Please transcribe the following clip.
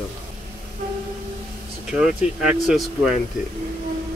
Security access granted.